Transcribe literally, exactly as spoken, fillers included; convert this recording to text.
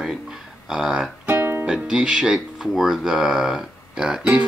Right? Uh, a D shape for the uh, E.